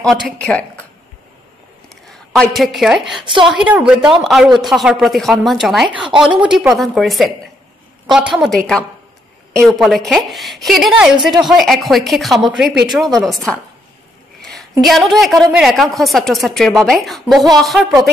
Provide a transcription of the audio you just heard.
অধ্যক্ষই শ্বাহিনৰ উদ্যম আৰু উৎসাহৰ প্ৰতি সন্মান জনাই অনুমতি প্ৰদান কৰিছিল। কথামতেই কাম। এই উপলক্ষে সেইদিনা আয়োজিত হয় এক শৈক্ষিক সামগ্ৰী বিতৰণ অনুষ্ঠান। জ্ঞানোদয় একাডেমীৰ একাংশ ছাত্ৰ ছাত্ৰীৰ বাবে বহু আশাৰ প্ৰতীক।